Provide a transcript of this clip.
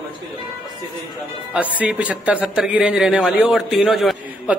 80, 75, 70 की रेंज रहने वाली है। और तीनों जो है, और।